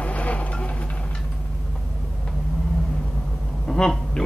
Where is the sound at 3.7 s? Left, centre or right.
Centre.